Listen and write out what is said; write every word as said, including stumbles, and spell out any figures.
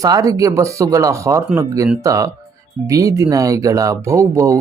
ಸಾರಿಗೆ ಬಸ್ಸುಗಳ ಹಾರ್ನ್ಗಿಂತ ಬೀದಿ ನಾಯಿಗಳ ಭೌ ಭೌ.